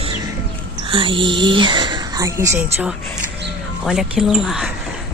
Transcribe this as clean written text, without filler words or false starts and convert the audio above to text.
Aí, gente, ó. Olha aquilo lá.